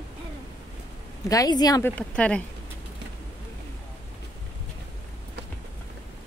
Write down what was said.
Guys यहाँ पे पत्थर है।